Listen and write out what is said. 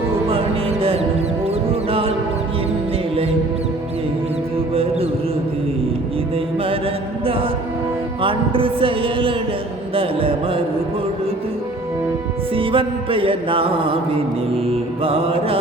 மனிதனும் ஒரு நாள் இந்நிலை எய்துவதுறுதி. இதை மறந்தார் அன்று செயலிழந்தல மறுபொழுது சிவன் பெயர் நாவினில் வாரா.